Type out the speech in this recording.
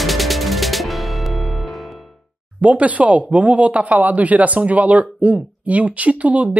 Bom, pessoal, vamos voltar a falar do Geração de Valor 1 e o título